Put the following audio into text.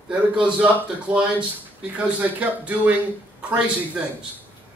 Then it goes up, declines, because they kept doing crazy things.